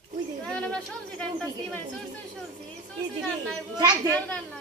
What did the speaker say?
এখন আমরা সবজি কাটতাছি, মানে চুরচুর সবজি, চুরচুর রান্না হইবো, ডাল রান্না।